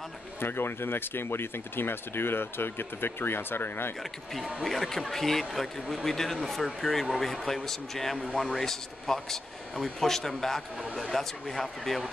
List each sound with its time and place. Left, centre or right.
0.4 s speech: left
4.6 s speech: centre